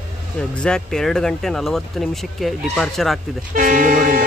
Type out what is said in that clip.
Exact 2 ಗಂಟೆ 40 ನಿಮಿಷಕ್ಕೆ departure ಆಗ್ತಿದೆ ಸಿಂಧನೂರಿಂದ.